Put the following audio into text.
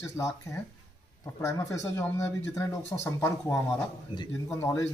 25 लाख के हैं। तो प्राइमा फेसा जो हमने अभी जितने लोग से संपर्क हुआ हमारा, जिनको नॉलेज।